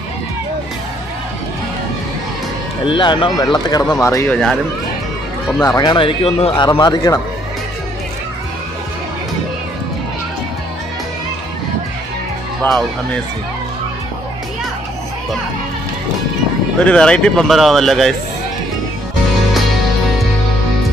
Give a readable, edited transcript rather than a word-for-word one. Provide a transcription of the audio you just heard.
എല്ലാ എണ്ണവും വെള്ളത്തിൽ കിടന്ന് മറിയോ. ഞാനും ഒന്ന് ഇറങ്ങണം, എനിക്കൊന്ന് അറമാദിക്കണം. വാവ്, അമേസിങ്. ഒരു വെറൈറ്റി പമ്പരമാണല്ലോ ഗൈസ്.